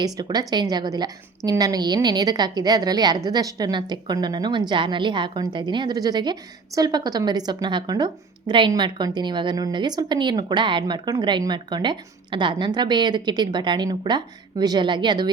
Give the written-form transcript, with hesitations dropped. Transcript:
Taste ಕೂಡ change ಆಗೋದಿಲ್ಲ. ಇನ್ನು ನಾನು ಏನು ನೆನೆಯೋದಕ್ಕೆ ಹಾಕಿದ್ದೆ ಅದರಲ್ಲಿ ಅರ್ಧದಷ್ಟನ್ನು ತೆಕ್ಕೊಂಡು ನಾನು ಒಂದು ಜಾರ್ನಲ್ಲಿ ಹಾಕ್ಕೊಳ್ತಾ ಇದ್ದೀನಿ. ಅದ್ರ ಜೊತೆಗೆ ಸ್ವಲ್ಪ ಕೊತ್ತಂಬರಿ ಸೊಪ್ಪನ್ನ ಹಾಕ್ಕೊಂಡು ಗ್ರೈಂಡ್ ಮಾಡ್ಕೊತೀನಿ. ಇವಾಗ ನುಣ್ಣಗೆ ಸ್ವಲ್ಪ ನೀರನ್ನು ಕೂಡ ಆ್ಯಡ್ ಮಾಡ್ಕೊಂಡು ಗ್ರೈಂಡ್ ಮಾಡಿಕೊಂಡೆ. ಅದಾದ ನಂತರ ಬೇಯೋದಕ್ಕಿಟ್ಟಿದ್ದ ಬಟಾಣಿನೂ ಕೂಡ ವಿಷಲಾಗಿ ಅದು.